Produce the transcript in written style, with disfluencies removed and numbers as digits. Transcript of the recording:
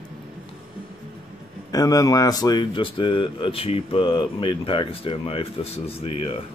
And then lastly, just a cheap made in Pakistan knife. This is the